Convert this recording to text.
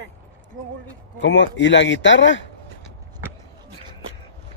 ¿Cómo? ¿Y la guitarra?